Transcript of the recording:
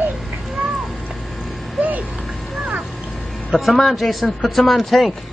Put some on, Jason. Put some on Tank.